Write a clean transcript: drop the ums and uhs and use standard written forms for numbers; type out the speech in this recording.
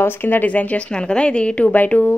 Blouse కింద design చేస్తున్నాను కదా, ఇది 2x2.